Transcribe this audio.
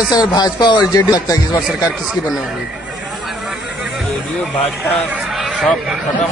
Sir, Bhajpa और JDU लगता है कि इस बार सरकार किसकी बनने वाली है? जेडीयू भाजपा सब खत्म।